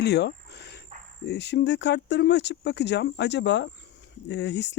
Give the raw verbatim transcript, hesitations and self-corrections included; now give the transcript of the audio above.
Geliyor. Şimdi kartlarımı açıp bakacağım. Acaba e, hisli